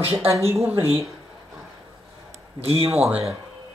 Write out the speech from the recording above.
Anche i numeri di rimuovere.